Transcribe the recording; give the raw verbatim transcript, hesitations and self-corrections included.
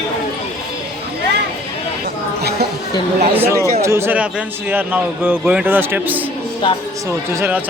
So చూసారా friends, we are now going to the steps. So చూసారా.